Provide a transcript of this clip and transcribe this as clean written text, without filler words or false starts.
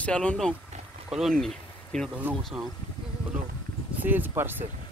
Commercial on ɗon, ko ɗon ni, hino ɗo non Auchan on, ko ɗo 16 parcelles.